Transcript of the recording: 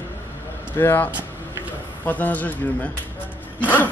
Veya patinaja girme.